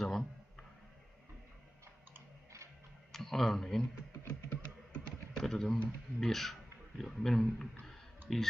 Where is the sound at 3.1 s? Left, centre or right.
Centre.